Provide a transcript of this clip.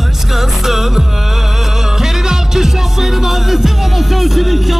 Başkasına. Geride alkış yapmayanın annesi babası ölsün inşallah.